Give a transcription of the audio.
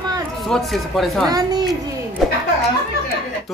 सोच से परेशान। नहीं जी।